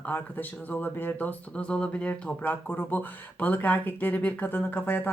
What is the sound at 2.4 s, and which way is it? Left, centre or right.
Speech, left.